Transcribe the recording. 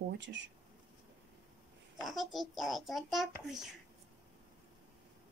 Хочешь. Я хочу сделать вот такую.